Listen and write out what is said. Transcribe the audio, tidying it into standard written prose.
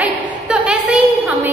तो ऐसे ही हमें।